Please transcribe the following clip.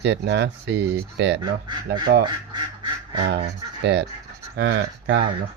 7นะ 4 8เนาะแล้วก็8 5 9เนาะ